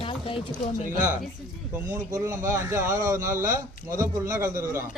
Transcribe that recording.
சரிங்களா? இப்போ 3 பொருள் நம்ம 5 6வது நாளில் மொதல் பொருள்னா கலந்துருக்குறோம்.